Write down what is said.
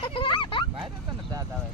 બહાર તને દાંત આવે.